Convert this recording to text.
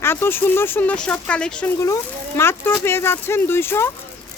এত সুন্দর সুন্দর সব কালেকশনগুলো মাত্র পেয়ে যাচ্ছেন 200।